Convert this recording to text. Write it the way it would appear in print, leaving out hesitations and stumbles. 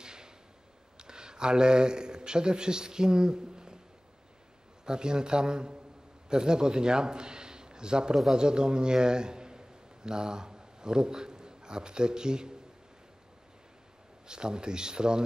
Ale przede wszystkim pamiętam, pewnego dnia zaprowadzono mnie na róg apteki z tamtej strony.